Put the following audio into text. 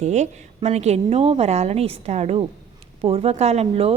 మనకి ఎన్నో వరాలను ఇస్తాడు. పూర్వకాలంలో.